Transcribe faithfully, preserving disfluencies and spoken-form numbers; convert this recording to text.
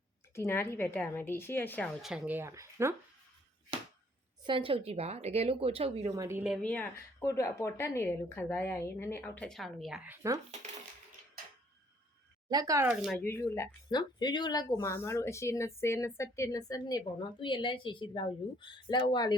ဒီနားထိပဲတက်ရမယ်ဒီရှေ့ရရှာကိုခြံခဲ့ရမယ်နော်စမ်းချုပ်ကြည့်ပါ။တကယ်လို့ကိုချုပ်ပြီးတော့မှဒီ level ကကိုယ့်အတွက်အပေါ်တက်နေတယ်လို့ခံစားရရင်နည်းနည်းအောက်ထပ်ချလို့ရတယ်နော်လက်ကတော့ဒီမှာရိုးရိုးလက်နော်ရိုးရိုးလက်ကိုမှအမတို့အရှိနှစ်ဆယ် နှစ်ဆယ့်တစ် နှစ်ဆယ့်နှစ်ပေါ့နော်သူ့ရဲ့လက်ရှိရှိတဲ့လောက်ယူလက်ဝလေး။